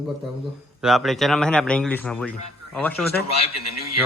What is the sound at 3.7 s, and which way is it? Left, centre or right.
Speech, left.